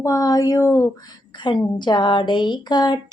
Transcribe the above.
வாயோ கஞ்சாடை காட்டி.